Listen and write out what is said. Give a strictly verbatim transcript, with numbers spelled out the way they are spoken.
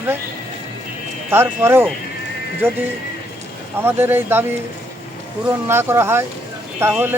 তারপরেও যদি আমাদের এই দাবি পূরণ না করা হয়, তাহলে।